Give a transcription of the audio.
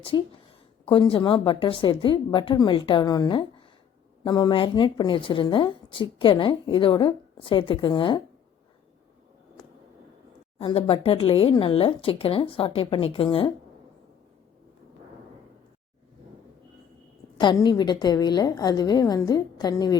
வச்சு கொஞ்சமாக பட்டர் சேர்த்து பட்டர் மெல்ட் ஆனோடனே நம்ம மேரினேட் பண்ணி வச்சுருந்த சிக்கனை இதோடு சேர்த்துக்குங்க. அந்த பட்டர்லேயே நல்லா சிக்கனை சாட்டே பண்ணிக்கோங்க. தண்ணி விட தேவையில்லை, அதுவே வந்து தண்ணி.